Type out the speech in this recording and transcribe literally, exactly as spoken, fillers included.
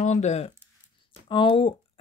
En haut.